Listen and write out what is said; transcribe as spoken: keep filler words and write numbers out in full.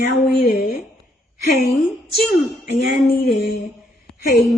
မ်းဝေးတယ် 很近 အရမ်းနီးတယ် 很。